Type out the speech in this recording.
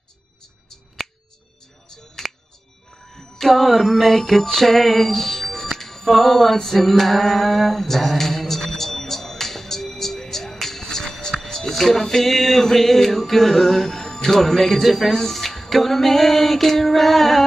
Gonna make a change for once in my life. It's gonna feel real good. Gonna make a difference. Gonna make it right.